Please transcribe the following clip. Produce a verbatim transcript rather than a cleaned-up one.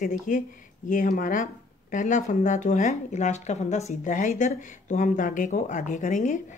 देखिए ये हमारा पहला फंदा जो है, लास्ट का फंदा सीधा है इधर, तो हम धागे को आगे करेंगे।